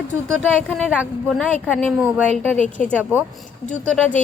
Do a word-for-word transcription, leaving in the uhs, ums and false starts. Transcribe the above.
জুতোটা এখানে রাখবো না, এখানে মোবাইলটা রেখে যাব। জুতোটা যেই।